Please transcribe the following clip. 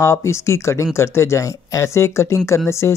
आप इसकी कटिंग करते जाएं। ऐसे कटिंग करने से